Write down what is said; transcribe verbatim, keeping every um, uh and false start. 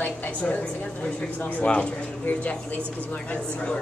Like I said, oh, it's got the shirt also. Wow. Here's Jackie Lacey because you want to know who you were.